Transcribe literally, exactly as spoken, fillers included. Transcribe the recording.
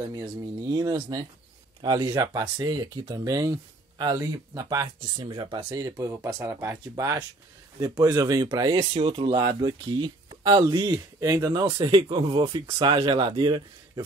Das minhas meninas, né? Ali já passei, aqui também. Ali na parte de cima já passei, depois vou passar na parte de baixo. Depois eu venho para esse outro lado aqui. Ali, eu ainda não sei como vou fixar a geladeira. Eu